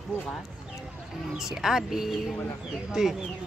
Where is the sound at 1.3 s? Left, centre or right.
Centre.